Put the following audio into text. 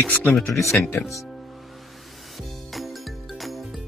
Exclamatory sentence.